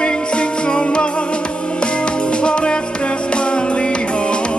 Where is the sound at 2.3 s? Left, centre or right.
Left.